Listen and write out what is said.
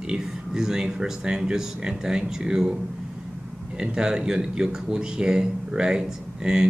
If this is not your first time, just enter your code here, right? And